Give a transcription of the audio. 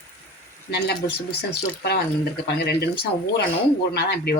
நல்லா புசு புசுன்னு சூப்பராக வந்துருக்கு பாருங்கள். 2 நிமிஷம் ஊறணும். ஊறினா தான் இப்படி.